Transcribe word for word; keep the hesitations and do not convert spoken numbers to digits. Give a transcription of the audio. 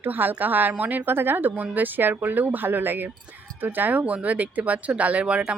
একটু হালকা হয়। আর মনের কথা জানো তো বন্ধুদের শেয়ার করলেও ভালো লাগে। তো যাই হোক বন্ধুরা, দেখতে পাচ্ছ ডালের বড়াটা।